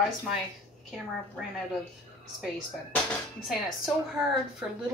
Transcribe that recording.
My camera ran out of space, but I'm saying it's so hard for little.